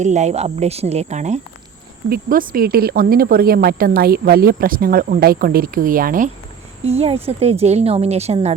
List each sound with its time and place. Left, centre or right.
0.0 s a woman's voice: right